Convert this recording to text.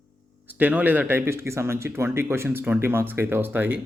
Steno లేదా టైపిస్ట్కి సంబంధించి 20 questions 20 మార్క్స్కి అయితే వస్తాయి.